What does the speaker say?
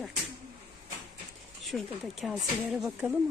Şurada da kaselere bakalım.